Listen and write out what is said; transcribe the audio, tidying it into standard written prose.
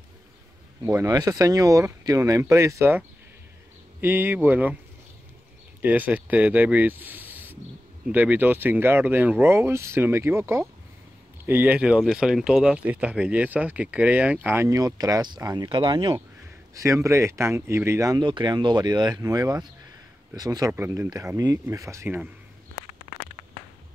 Bueno, ese señor tiene una empresa y bueno, es este David Austin Garden Rose, si no me equivoco. Y es de donde salen todas estas bellezas que crean año tras año. Cada año siempre están hibridando, creando variedades nuevas. Pero son sorprendentes, a mí me fascinan.